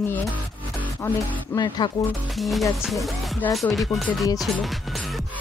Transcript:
নিয়ে অনেক মানে ঠাকুর নিয়ে যাচ্ছে যারা তৈরি করতে দিয়েছিল।